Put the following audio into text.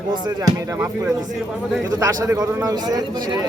বলছে যে আমি এটা মাফ করে দিছি, কিন্তু তার সাথে ঘটনা হয়েছে সে।